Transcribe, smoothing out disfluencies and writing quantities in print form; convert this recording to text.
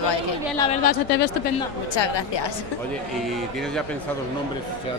Muy bien, la verdad, se te ve estupenda. Muchas gracias. Oye, ¿y tienes ya pensados nombres? O sea,